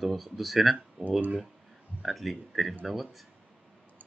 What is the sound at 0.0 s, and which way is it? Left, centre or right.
Speech, centre.